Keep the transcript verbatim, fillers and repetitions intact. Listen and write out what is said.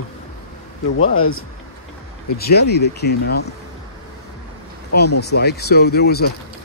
There was a jetty that came out, almost like, so there was a